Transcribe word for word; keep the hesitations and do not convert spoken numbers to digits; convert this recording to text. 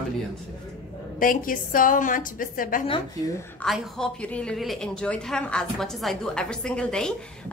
And safety. Thank you so much, Mister Behno. Thank you. I hope you really, really enjoyed him as much as I do every single day.